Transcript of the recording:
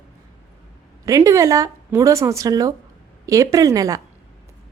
2003 సంవత్సరంలో ఏప్రిల్ నెల.